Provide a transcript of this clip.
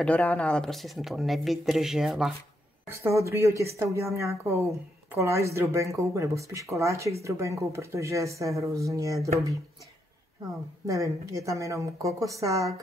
Do rána, ale prostě jsem to nevydržela. Z toho druhého těsta udělám nějakou koláč s drobenkou, nebo spíš koláček s drobenkou, protože se hrozně drobí. No, nevím, je tam jenom kokosák,